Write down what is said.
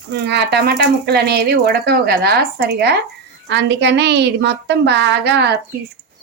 ఆ టమాటా ముక్కలు అనేవి ఉడకవు కదా సరిగా, అందుకనే ఇది మొత్తం బాగా.